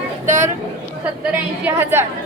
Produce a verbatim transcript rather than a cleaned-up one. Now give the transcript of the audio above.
तर सत्तर ऐंशी हजार.